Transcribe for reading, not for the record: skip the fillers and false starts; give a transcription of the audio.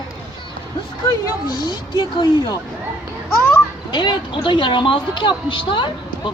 Nasıl kayıyor? Vıt diye kayıyor. Evet, o da yaramazlık yapmışlar.